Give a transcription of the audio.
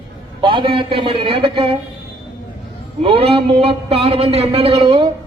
ಪಾದಯಾತ್ರೆ ಮಾಡಿದ್ರಿ. ಅದಕ್ಕೆ 136 ಮಂದಿ MLAಗಳು.